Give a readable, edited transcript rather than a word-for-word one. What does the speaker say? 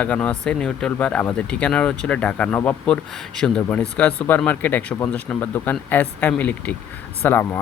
লাগানো আছে নিউট্রাল বার। আমাদের ঠিকানা হচ্ছিল Dhaka Nawabpur Sundarban square super market, 150 নম্বর দোকান, SM electric. সালাম।